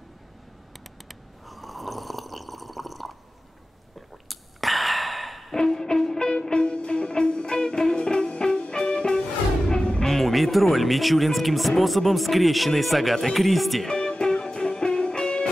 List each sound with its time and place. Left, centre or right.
1.0 s snoring: centre
4.3 s a sound: centre
5.6 s music: centre
6.1 s music: left
10.0 s speech: centre
13.8 s music: left